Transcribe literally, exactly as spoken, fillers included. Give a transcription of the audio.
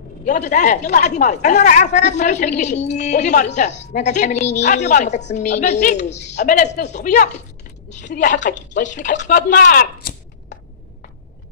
يلا درت يلا عادي ماري. أنا راه عارفه ما كتحملينيش. ودي ماري ما كتحملينيش ما كتسمينيش. اما لا زدت الزغبيه نشفت لي حلقك، الله يشفيك حلقك في هذا النهار.